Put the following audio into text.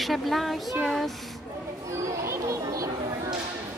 Blaadjes.